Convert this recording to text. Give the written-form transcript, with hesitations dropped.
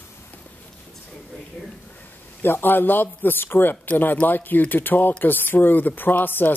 Right here. Yeah, I love the script, and I'd like you to talk us through the process.